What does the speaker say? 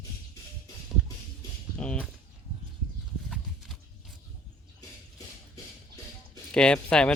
เก็บใส่มัน